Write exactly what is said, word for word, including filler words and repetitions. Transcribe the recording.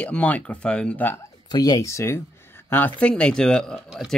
Microphone that for Yaesu. And I think they do a, a